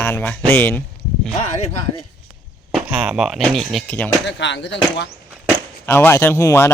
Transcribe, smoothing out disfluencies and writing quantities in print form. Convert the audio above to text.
านวะ เหลน ผ้าเด้ ผ้าเด้ ผ้าบ่ ในนี่ นี่คือยัง ไว้ทางข้างคือทางหัว เอาไว้ทางหัว